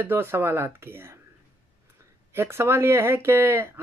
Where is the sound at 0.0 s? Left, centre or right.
Right.